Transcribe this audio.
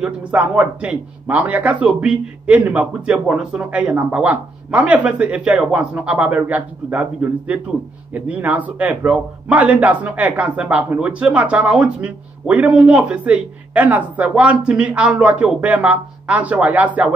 Yɛtumi sɛ ano ɔden. Maame no yɛka sɛ obi enim akutia bu, ɔno nso no ɛyɛ number one. Maame yɛ fɛn sɛ Efia Yɔbɔ nso no aba abɛ react to that video no. Stay tuned, yɛde ne nyinaa nso ɛɛbrɛw. Maa Linda so no ɛɛka nsɛm baako no, ɔkyerɛ mu akyama wontumi wo yere mu ho ɔfɛ sɛ yi, ɛna sɛ wantumi unlock wo bɛrima anhyɛ wayɛ ase a.